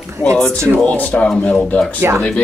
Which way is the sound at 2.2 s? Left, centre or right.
Centre.